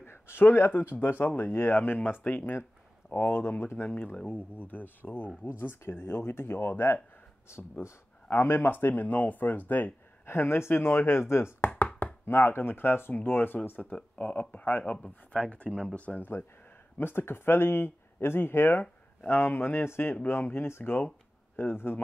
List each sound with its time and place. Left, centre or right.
0.0 s speech: left
0.9 s speech: left
3.3 s speech: left
3.9 s speech: left
5.4 s speech: left
10.2 s speech: left
12.3 s speech: left
17.0 s speech: left